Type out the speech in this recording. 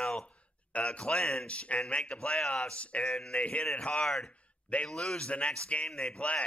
clinch and make the playoffs and they hit it hard, they lose the next game they play.